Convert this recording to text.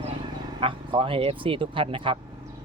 อ่ะขอให้ FC ทุกท่านนะครับ